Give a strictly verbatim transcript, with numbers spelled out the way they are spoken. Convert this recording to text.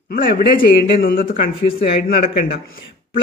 നമ്മൾ എവിടെ ചെയ്യേണ്ടതെന്നൊന്നും കൺഫ്യൂസ് ആയിട്ട് നടക്കണ്ട.